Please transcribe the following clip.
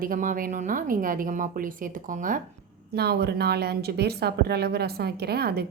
அதிகமாக வேணும்னா நீங்கள் அதிகமாக புளி சேர்த்துக்கோங்க. நான் ஒரு 4-5 பேர் சாப்பிட்ற அளவு ரசம் வைக்கிறேன். அது.